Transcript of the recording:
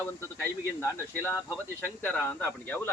ಕೈಮಿಗಿಂದ ಅಂಡ ಶಿಲಾ ಭವತಿ ಶಂಕರ ಅಂದ ಅಪಣಿಗೆ. ಅವಲ.